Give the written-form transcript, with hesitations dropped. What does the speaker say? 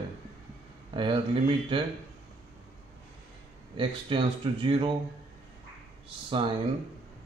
Here limit x tends to 0 sin.